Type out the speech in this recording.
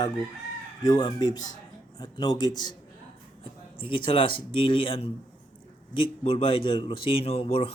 Joan Bibbs at Nuggets. At higit sa lahat si Jillian Jake Bullbider, Lucino Borja.